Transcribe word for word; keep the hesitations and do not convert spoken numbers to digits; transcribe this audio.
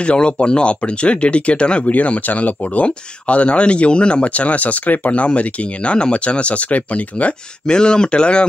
Download பண்ணணும் அப்படின்னு சொல்லி டெடிக்கேட்டான வீடியோ நம்ம சேனலில் போடுவோம். அதனால் நீங்கள் இன்னும் நம்ம சேனலை சப்ஸ்கிரைப் பண்ணாமல் இருக்கீங்கன்னா நம்ம சேனலை சப்ஸ்கிரைப் பண்ணிக்கோங்க. மேலும் நம்ம டெலிகிராம்.